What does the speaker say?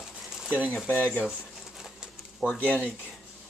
Getting a bag of organic